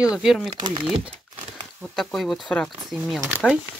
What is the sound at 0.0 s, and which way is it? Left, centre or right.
Speech, centre.